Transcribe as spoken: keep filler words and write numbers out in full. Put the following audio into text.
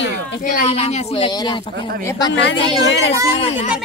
Es que la Ivania sí la quiere. Para que la Nadie quiere, sí.